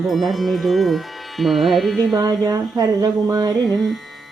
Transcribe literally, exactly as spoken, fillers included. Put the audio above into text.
പുണർന്നിതു Maruti baaja ഭരതകുമാരനും.